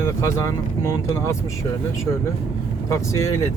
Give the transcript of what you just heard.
Kazağını, montunu asmış şöyle şöyle. Taksiye el.